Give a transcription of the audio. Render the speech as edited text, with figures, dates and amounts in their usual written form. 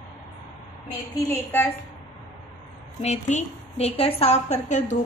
मेथी लेकर साफ करके धो।